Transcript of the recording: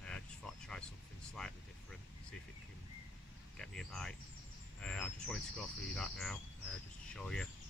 I just thought I'd try something slightly different, see if it can get me a bite. I just wanted to go through that now, just to show you.